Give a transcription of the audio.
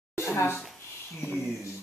She's huge.